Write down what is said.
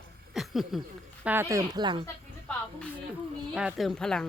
ป้าเติมพลัง จะผิดหรือเปล่าพรุ่งนี้พรุ่งนี้ ป้าเติมพลัง